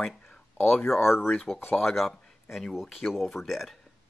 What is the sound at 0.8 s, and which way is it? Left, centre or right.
Speech, left.